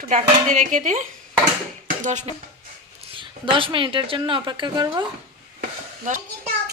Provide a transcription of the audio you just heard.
ঢাকনা দিয়ে রেখে দিয়ে 10 মিনিটের জন্য অপেক্ষা করব।